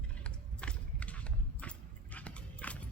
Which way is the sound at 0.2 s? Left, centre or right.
Centre.